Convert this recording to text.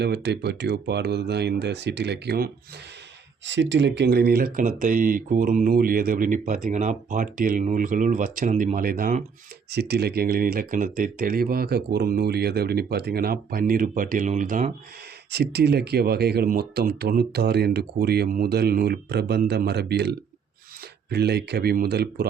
சிலவற்றை பற்றியோ பாடுவது தான் இந்த சிற்றிலக்கியம். சிற்றிலக்கியங்களின் இலக்கணத்தை கூறும் நூல் எது அப்படின்னு பார்த்தீங்கன்னா பாட்டியல் நூல்களுள் வச்சணந்தி மாலை தான். சிற்றிலக்கியங்களின் இலக்கணத்தை தெளிவாக கூறும் நூல் எது அப்படின்னு பார்த்தீங்கன்னா பன்னிரு பாட்டியல் நூல் தான். சிற்றிலக்கிய வகைகள் மொத்தம் 96 என்று கூறிய முதல் நூல் பிரபந்த மரபியல். பிள்ளைக்கவி முதல் புற.